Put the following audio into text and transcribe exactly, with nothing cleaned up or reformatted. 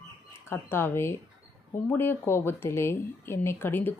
கர்த்தாவே, உம்முடைய கோபத்திலே என்னை கடிந்து.